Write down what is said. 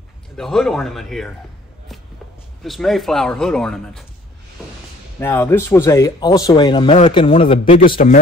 The hood ornament here, this Mayflower hood ornament. Now, this was also an American, one of the biggest American.